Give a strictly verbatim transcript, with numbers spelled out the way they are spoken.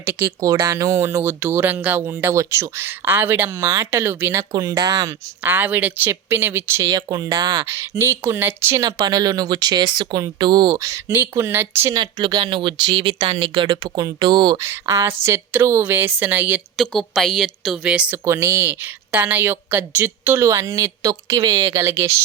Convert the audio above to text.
కూడాను నువ్వు దూరంగా ఉండవచ్చు. ఆవిడ మాటలు వినకుండా, ఆవిడ చెప్పినవి చేయకుండా, నీకు నచ్చిన పనులు నువ్వు చేసుకుంటూ, నీకు నచ్చినట్లుగా నువ్వు జీవితాన్ని గడుపుకుంటూ, ఆ శత్రువు వేసిన ఎత్తుకు పై ఎత్తు వేసుకొని తన యొక్క జిత్తులు అన్నీ తొక్కివేయగలిగే.